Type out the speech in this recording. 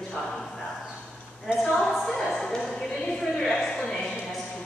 Talking about. And that's all it says. It doesn't give any further explanation as to